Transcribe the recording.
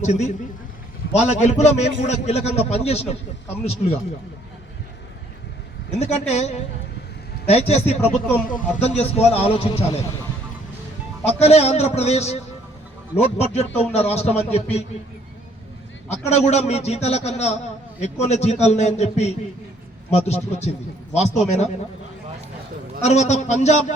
వచ్చింది. వాళ్ళ గెలుపులో మేము కూడా కీలకంగా పనిచేసినాం కమ్యూనిస్టులుగా. ఎందుకంటే దయచేసి ప్రభుత్వం అర్థం చేసుకోవాలి, ఆలోచించాలి. పక్కనే ఆంధ్రప్రదేశ్ లోటు బడ్జెట్తో ఉన్న రాష్ట్రం అని చెప్పి, అక్కడ కూడా మీ జీతాల కన్నా ఎక్కువనే జీతాలు ఉన్నాయని చెప్పి మా దృష్టికి వచ్చింది. వాస్తవమేనా? తర్వాత పంజాబ్.